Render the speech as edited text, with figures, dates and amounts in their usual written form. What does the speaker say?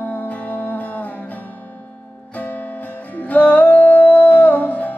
Love.